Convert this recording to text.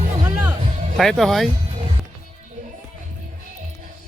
তাই তো হয়।